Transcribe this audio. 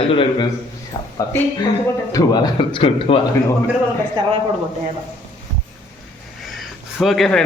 చూడండి ఫ్రెండ్స్, టువాల ఖర్చుకుంటూ వాళ్ళని. Okay friends.